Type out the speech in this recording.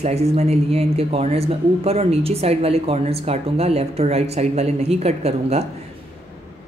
Slices मैंने लिए हैं, इनके कॉर्नर्स में ऊपर और नीचे साइड वाले कॉर्नर्स काटूंगा, लेफ़्ट और राइट साइड वाले नहीं कट करूँगा।